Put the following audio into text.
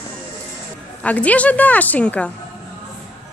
А где же Дашенька?